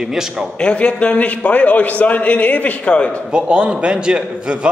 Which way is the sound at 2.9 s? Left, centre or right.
Left.